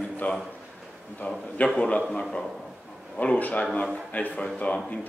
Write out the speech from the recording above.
Mint a gyakorlatnak, a valóságnak egyfajta.